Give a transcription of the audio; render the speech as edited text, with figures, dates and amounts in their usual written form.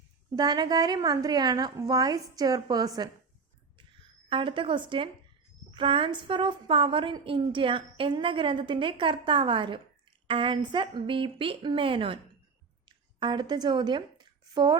ധനകാര്യമന്ത്രിയാണ് vice chairperson. അടുത്ത question, Transfer of Power in India എന്ന ഗ്രന്ഥത്തിന്റെ കർത്താവാര്? Answer VP Menon. അടുത്ത ചോദ്യം, ഫോർ